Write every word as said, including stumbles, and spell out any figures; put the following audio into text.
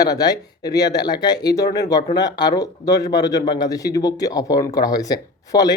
জানা যায়, রিয়াদ এলাকায় এই ধরনের ঘটনা আরও দশ বারো জন বাংলাদেশি যুবককে অপহরণ করা হয়েছে। ফলে।